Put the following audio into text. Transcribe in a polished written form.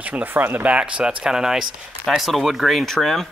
From the front and the back, so that's kind of nice. Nice little wood grain trim.